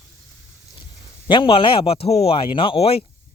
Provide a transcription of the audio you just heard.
ยังบ่แล้วบ่ทั่วอยู่เนาะ โอ้ย